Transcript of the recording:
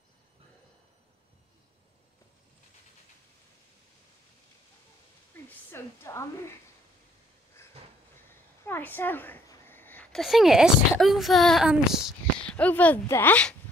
I'm so dumb. Right, so the thing is, over there.